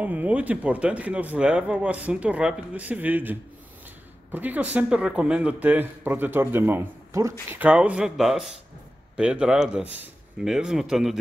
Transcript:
Muito importante que nos leva ao assunto rápido desse vídeo. Por que que eu sempre recomendo ter protetor de mão? Por causa das pedradas. Mesmo estando de